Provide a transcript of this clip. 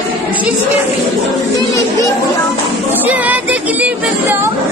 شي تلفزيون، شي هذاك اللي منا.